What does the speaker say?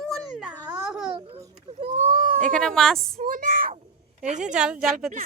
এখানে মাছ, এই যে জাল জাল পেতে।